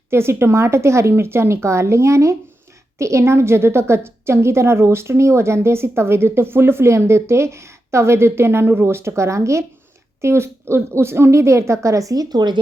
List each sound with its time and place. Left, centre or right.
0.1 s a woman's voice: right